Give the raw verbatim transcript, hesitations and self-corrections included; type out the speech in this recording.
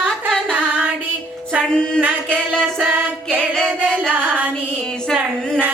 ಮಾತನಾಡಿ ಸಣ್ಣ ಕೆಲಸ ಕೆಳೆದೆಲಾನಿ ಸಣ್ಣ.